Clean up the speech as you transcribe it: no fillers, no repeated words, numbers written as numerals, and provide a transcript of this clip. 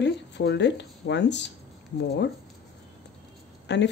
Fold it once more, and if